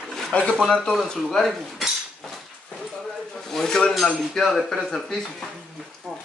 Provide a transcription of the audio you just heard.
Hay que poner todo en su lugar, hijo. O hay que darle una limpiada de Pérez al piso.